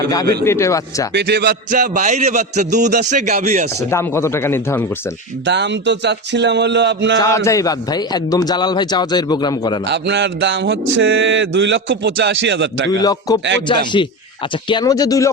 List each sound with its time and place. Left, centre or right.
0.1 s a man's voice: centre
1.1 s a sound: right
3.8 s a man's voice: centre
5.5 s mantra: right
7.2 s a man's voice: centre
9.8 s mantra: right
12.9 s a man's voice: centre
14.7 s a man's voice: centre